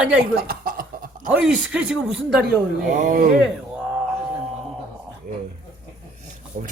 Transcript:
아니야 이거. 아이 스크래치가 무슨 다리야 이게. 와. 예.